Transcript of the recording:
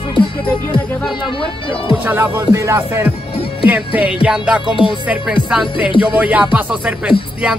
Soy yo el que te tiene que dar la muerte. Escucha la voz de la serpiente y anda como un ser pensante. Yo voy a paso serpenteante.